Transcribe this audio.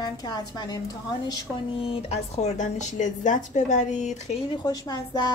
که حتما امتحانش کنید، از خوردنش لذت ببرید، خیلی خوشمزه.